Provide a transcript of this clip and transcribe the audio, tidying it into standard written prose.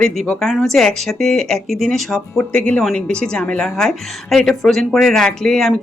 দিব, কারণ হচ্ছে একসাথে একই দিনে সব করতে গেলে অনেক বেশি ঝামেলা হয়। আর এটা ফ্রোজেন করে রাখলে আমি।